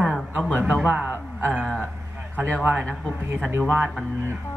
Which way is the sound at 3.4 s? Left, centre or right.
Right.